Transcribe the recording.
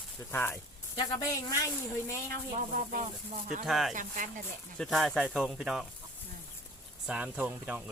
สุดท้าย จะกระเบงไหมเฮ้ยแม่เฮาเห็น บ่บ่บ่บ่ สุดท้าย จำกันนั่นแหละนะ สุดท้ายใส่ธงพี่น้องสามธงพี่น้อง.